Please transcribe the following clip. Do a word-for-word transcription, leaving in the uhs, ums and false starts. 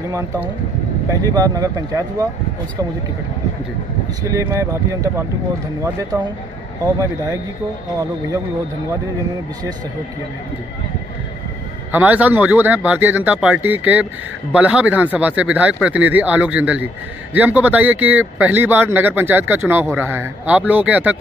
मानता हूँ। पहली बार नगर पंचायत हुआ और उसका मुझे टिकट मिला जी। इसके लिए मैं भारतीय जनता पार्टी को बहुत धन्यवाद देता हूँ और मैं विधायक जी को और आलोक भैया को भी बहुत धन्यवाद देता हूँ जिन्होंने विशेष सहयोग किया मेरा। जी। हमारे साथ मौजूद हैं भारतीय जनता पार्टी के बलहा विधानसभा से विधायक प्रतिनिधि आलोक जिंदल जी। जी, हमको बताइए कि पहली बार नगर पंचायत का चुनाव हो रहा है, आप लोगों के अथक।